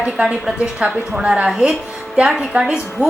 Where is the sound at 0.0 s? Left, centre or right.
Centre.